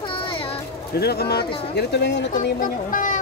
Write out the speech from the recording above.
Dito na kamatis. Ganito lang yung nataniman niya, oh.